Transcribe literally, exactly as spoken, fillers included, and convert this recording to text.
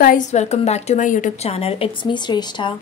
Guys, welcome back to my YouTube channel. It's me Shrestha.